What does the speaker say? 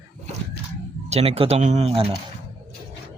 Chinek ko tong ano,